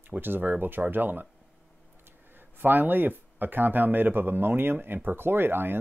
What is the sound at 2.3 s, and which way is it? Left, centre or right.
Speech, right.